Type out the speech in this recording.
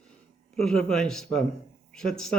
Proszę Państwa, przedstawiam.